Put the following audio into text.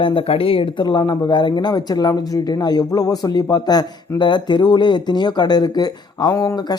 இந்த கடையை எடுத்துடலாம், நம்ம வேற எங்கேனா வச்சிடலாம் அப்படின்னு சொல்லிட்டு நான் எவ்வளவோ சொல்லி பார்த்தேன். இந்த தெருவுலேயே எத்தனையோ கடை இருக்குது, அவங்கவுங்க.